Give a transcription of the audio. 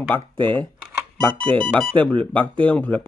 막대형.